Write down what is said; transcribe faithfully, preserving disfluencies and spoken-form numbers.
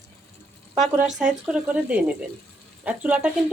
পাকোড়ার size করে করে দিয়ে নেবেন। আর চুলাটা কিন্তু।